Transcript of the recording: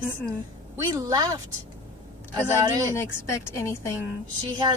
Mm-mm. We laughed about it. I didn't expect anything. She had